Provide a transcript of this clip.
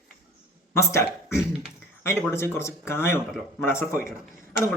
Mustard, അതിന്റെ കൂടെ കുറച്ച് കായമുണ്ടല്ലോ നമ്മുടെ അസഫോയിട്ടാണ്, അതും കൂടെ.